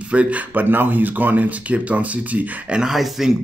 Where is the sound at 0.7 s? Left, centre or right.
Right.